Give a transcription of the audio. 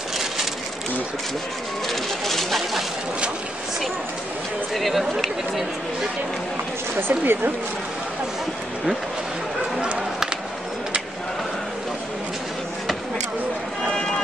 Tá servido. Hum?